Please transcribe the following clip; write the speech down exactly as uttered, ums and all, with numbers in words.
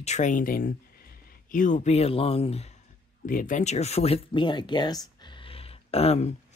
Trained, and you will be along the adventure with me, I guess. Um,